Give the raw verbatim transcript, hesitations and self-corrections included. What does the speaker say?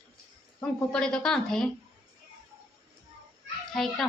પંખો પડે તો કાં થાય? થાય કાં?